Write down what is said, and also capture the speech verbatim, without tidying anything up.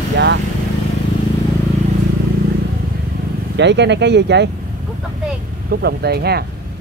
Dạ. Chị cái này cái gì chị? Cúc đồng tiền. Cúc đồng tiền ha.